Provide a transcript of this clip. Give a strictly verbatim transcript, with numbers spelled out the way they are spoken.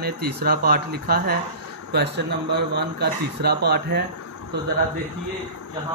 तीसरा पार्ट लिखा है, question number one का तीसरा पार्ट है। तो ज़रा देखिए यहाँ।